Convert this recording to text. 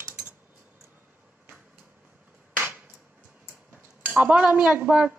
আবার আমি একবার।